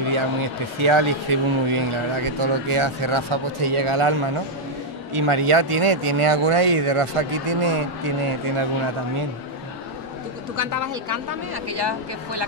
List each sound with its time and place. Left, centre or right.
0.0 s a man's voice: right
10.5 s a woman's voice: right